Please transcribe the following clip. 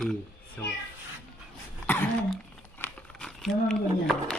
So. Yan. Naman ganyan.